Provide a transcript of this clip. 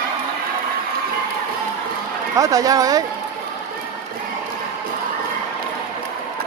Hết thời gian rồi ý.